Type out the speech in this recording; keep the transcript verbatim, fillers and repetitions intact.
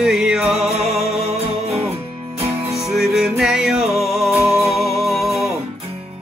よ、するなよ。